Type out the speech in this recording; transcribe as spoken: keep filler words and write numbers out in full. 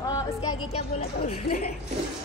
उसके आगे क्या बोला था उन्होंने?